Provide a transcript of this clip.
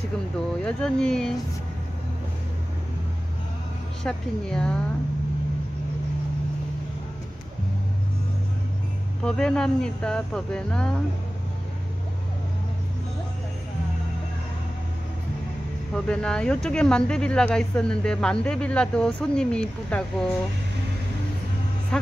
지금도 여전히 샤피니아 버베나입니다. 버베나. 버베나. 이쪽에 만데빌라가 있었는데 만데빌라도 손님이 이쁘다고.